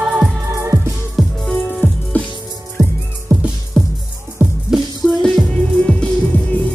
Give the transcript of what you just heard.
This way.